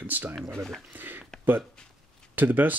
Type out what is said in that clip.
Whatever. But to the best